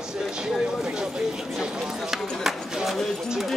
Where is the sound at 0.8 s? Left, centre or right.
Centre.